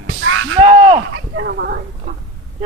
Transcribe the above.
No!